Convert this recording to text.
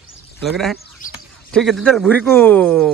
लग रहा है। ठीक है, तो चल भूरी को।